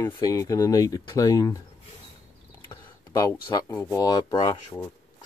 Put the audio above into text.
Thing, you're going to need to clean the bolts up with a wire brush or a